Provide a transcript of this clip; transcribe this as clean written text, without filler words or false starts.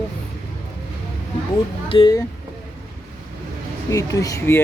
Buddy i tu świece.